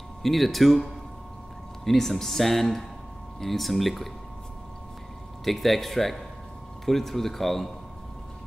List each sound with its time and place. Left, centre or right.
0.2 s speech: centre
1.9 s speech: centre
5.4 s speech: centre